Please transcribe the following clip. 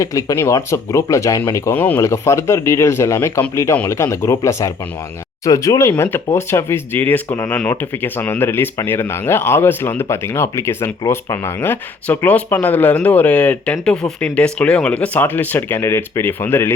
Click பண்ணி WhatsApp குரூப்பில் join பண்ணிக்கோங்க. உங்களுக்கு ஃபர்தர் டீடைல்ஸ் எல்லாமே கம்ப்ளீட்டாக உங்களுக்கு அந்த குரூப்பில் ஷேர் பண்ணுவாங்க. So July month post office ஜிடிஎஸ்க்கு உண்டான நோட்டிஃபிகேஷன் வந்து ரிலீஸ் பண்ணியிருந்தாங்க. ஆகஸ்ட்டில் வந்து பார்த்தீங்கன்னா அப்ளிகேஷன் க்ளோஸ் பண்ணாங்க. ஸோ க்ளோஸ் பண்ணதுலேருந்து ஒரு 10 to 15 டேஸ்க்குள்ளேயே உங்களுக்கு short listed candidates PDF வந்து ரிலீஸ்.